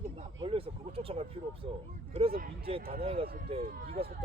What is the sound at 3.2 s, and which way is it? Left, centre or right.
Speech, right.